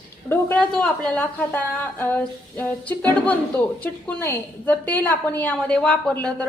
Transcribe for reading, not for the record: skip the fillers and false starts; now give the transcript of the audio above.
ढोकळा जो आपल्याला खाताना चिकट बनतो, चिटकू नये, जर तेल आपण यामध्ये वापरलं तर.